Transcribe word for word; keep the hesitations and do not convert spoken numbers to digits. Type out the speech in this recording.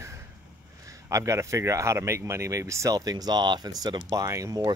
I've got to figure out how to make money, maybe sell things off instead of buying more.